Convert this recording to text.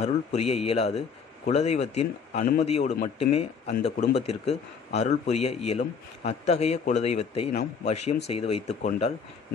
அருள் புரிய இயலாது. குலதெய்வத்தின் அனுமதியோடு மட்டுமே அந்த குடும்பத்திற்கு அருள் புரிய இயலும். அத்தகைய குலதெய்வத்தை நாம் வசியம் செய்து வைத்து கொண்டால்.